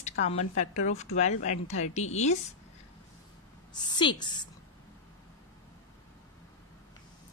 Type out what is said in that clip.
Common factor of 12 and 30 is 6.